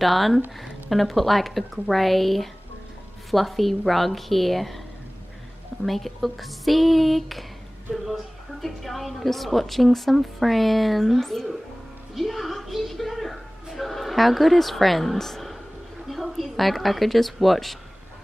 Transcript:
Done. I'm gonna put like a grey fluffy rug here. Make it look sick. Just watching some Friends. Yeah, he's better. How good is Friends? Like, I could just watch.